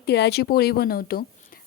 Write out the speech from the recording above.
तिळाची पोळी बनवतो.